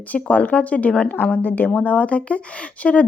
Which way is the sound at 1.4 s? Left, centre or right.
Left.